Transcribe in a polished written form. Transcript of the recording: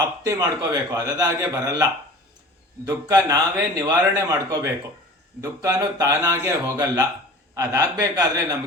ಪ್ರಾಪ್ತಿ ಮಾಡ್ಕೋಬೇಕು, ಅದಾಗೆ ಬರಲ್ಲ. ದುಃಖ ನಾವೇ ನಿವಾರಣೆ ಮಾಡ್ಕೋಬೇಕು. ದುಃಖನೂ ತಾನಾಗೆ ಹೋಗಲ್ಲ. ಅದಾಗಬೇಕಾದ್ರೆ ನಮ್ಗೆ.